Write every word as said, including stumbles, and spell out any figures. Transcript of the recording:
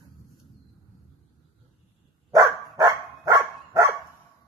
(no speech)